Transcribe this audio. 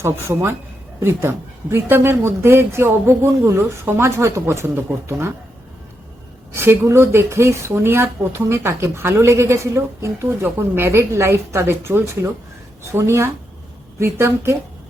সবসময় প্রীতম। প্রীতমের মধ্যে যে অবগুণগুলো সমাজ হয়তো পছন্দ করতো না, সেগুলো দেখেই সোনিয়ার প্রথমে তাকে ভালো লেগে গেছিল। কিন্তু যখন ম্যারিড লাইফ তাদের চলছিল, সোনিয়া প্রীতমকে